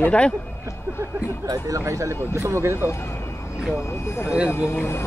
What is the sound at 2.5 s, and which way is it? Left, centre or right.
Speech, right.